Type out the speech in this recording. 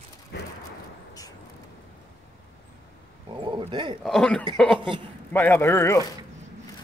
Well, what was that? Oh no. Might have to hurry up.